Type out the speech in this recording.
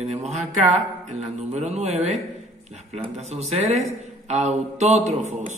Tenemos acá, en la número 9, las plantas son seres autótrofos.